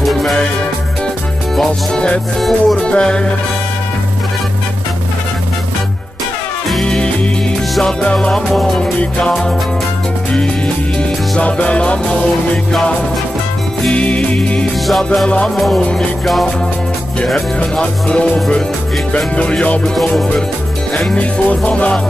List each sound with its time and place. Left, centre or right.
0.0 s music: centre
2.4 s music: centre
6.7 s music: centre
8.5 s music: centre
11.0 s music: centre
13.8 s music: centre
17.6 s music: centre
21.0 s music: centre